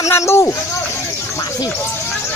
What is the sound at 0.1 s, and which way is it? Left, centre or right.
Speech, left.